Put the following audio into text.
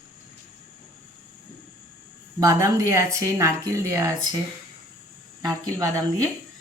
বাদাম দেওয়া আছে, নারকেল দেওয়া আছে, নারকেল বাদাম দিয়ে।